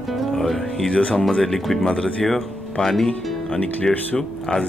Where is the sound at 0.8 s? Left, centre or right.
Centre.